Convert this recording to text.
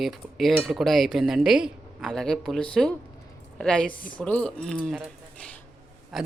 వేపుడు కూడా అయిపోయిందండి. అలాగే పులుసు, రైస్. ఇప్పుడు.